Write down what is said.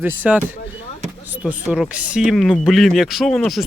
147, ну блін, якщо воно щось.